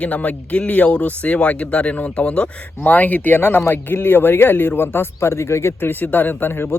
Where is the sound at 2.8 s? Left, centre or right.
Left.